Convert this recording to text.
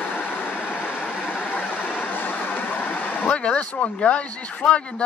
Look at this one, guys. He's flagging